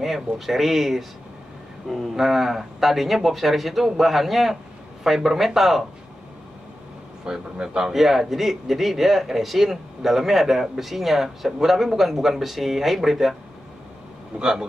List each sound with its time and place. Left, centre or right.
0.0 s a man's voice: centre
7.2 s a man's voice: centre
14.4 s a man's voice: centre